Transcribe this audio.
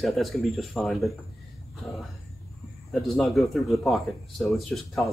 Out. That's going to be just fine, but that does not go through to the pocket, so it's just